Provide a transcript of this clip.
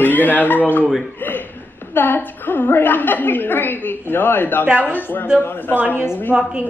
You're going to ask me what movie? That's crazy. That's crazy. No, I swear I'm being honest, That was the funniest fucking